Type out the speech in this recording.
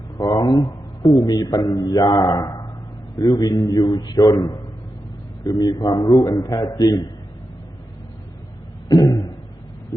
ของผู้มีปัญญา หรือวิญญูชน คือมีความรู้อันแท้จริง